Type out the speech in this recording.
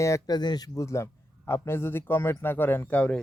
একটা জিনিস বুঝলাম, আপনি যদি কমেন্ট না করেন কাউরে।